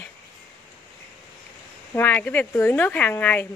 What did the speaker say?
Ngoài cái việc tưới nước hàng ngày.